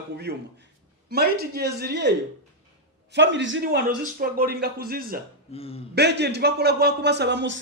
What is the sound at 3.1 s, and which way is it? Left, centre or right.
A man's voice, right.